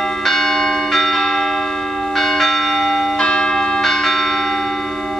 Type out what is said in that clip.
(no speech)